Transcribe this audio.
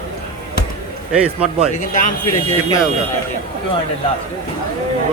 এই smart boy. কিন্তু আম ফিরেছে। कितना होगा? 200 last.